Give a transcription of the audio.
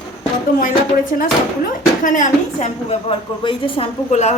কত ময়লা পড়েছে না সবগুলো। এখানে আমি শ্যাম্পু ব্যবহার করব। এই যে শ্যাম্পু গোলা।